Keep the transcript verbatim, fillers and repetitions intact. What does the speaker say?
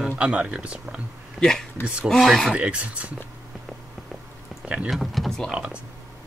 I'm out of here. Just run. Yeah. Just go straight for the exit. Can you? It's locked. Oh, it's...